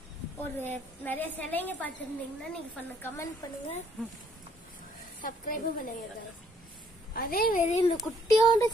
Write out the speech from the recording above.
ஒரு நிறைய சிலைங்க பார்த்துருந்தீங்கன்னா நீங்க கமெண்ட் பண்ணுங்க, சப்ஸ்கிரைபும் பண்ணுங்க. அதே மாதிரி இந்த குட்டியோட.